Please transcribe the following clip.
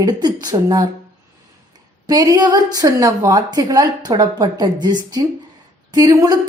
எடுத்துச் சொன்னார். பெரியவர் சொன்ன வார்த்தைகளால் தொடப்பட்ட ஜஸ்டின் திருமுழுக்கு.